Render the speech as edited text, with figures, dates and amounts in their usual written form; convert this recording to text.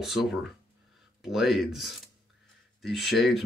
Silver blades. These shaves